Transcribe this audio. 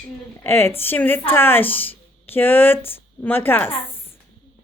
Evet, şimdi taş, kağıt, makas.